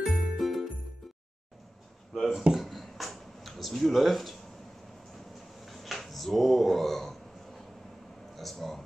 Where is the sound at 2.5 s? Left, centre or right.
Centre.